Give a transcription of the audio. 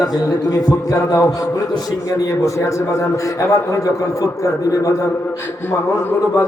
ফেললে তুমি ফুৎকার দাও। উনি তো সিংহা নিয়ে বসে আছে বাজান। এবার উনি যখন ফুৎকার দিবে বাজান, মানুষগুলো।